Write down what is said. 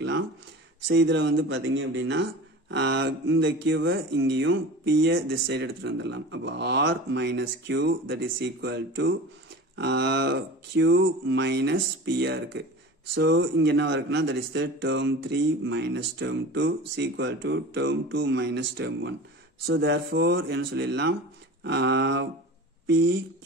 So இதில் வந்து பார்த்தீங்க அப்படின்னா இந்த கியூவை இங்கேயும் பியை this side எடுத்துகிட்டு வந்துடலாம். அப்போ R minus Q that is equal to Q minus பியாக இருக்குது. ஸோ இங்கே என்ன இருக்குன்னா, that is the term 3 minus term 2 is equal to term 2 minus term 1. So therefore என்ன சொல்லிடலாம்? பி.